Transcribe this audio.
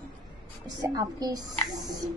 इससे आपकी।